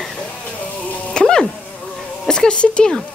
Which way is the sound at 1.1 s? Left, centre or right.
Centre.